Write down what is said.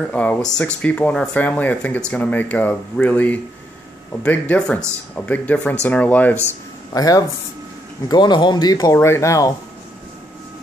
With 6 people in our family, I think it's going to make a big difference in our lives. I'm going to Home Depot right now.